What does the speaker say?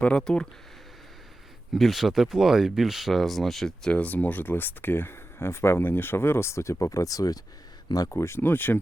Температур, більше тепла і більше, значить, зможуть листки впевненіше виростуть і попрацюють на кущ. Ну, чим